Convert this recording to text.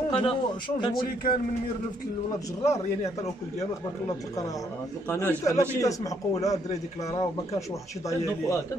Changement اللي كان من ميرلفت لولاد جرار، يعني عطى العقول ديالو تبارك الله، تلقى راه تلقى ناجح. La vitesse معقولة، الدراري déclara وما كانش واحد شي ضياع. كان.